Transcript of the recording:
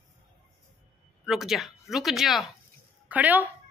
रुक जा, रुक जा, खड़े हो।